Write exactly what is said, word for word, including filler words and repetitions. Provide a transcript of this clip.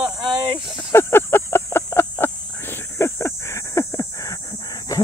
아이씨.